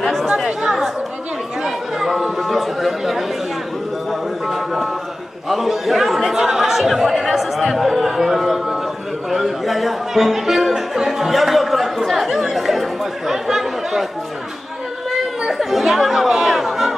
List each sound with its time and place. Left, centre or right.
0.0 s chatter: centre
0.5 s chatter: centre
4.1 s a sound: centre
5.5 s chatter: centre
7.7 s a sound: centre
9.3 s music: centre
10.7 s chatter: centre
15.4 s chatter: centre